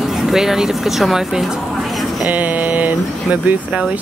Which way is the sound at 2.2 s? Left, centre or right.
Right.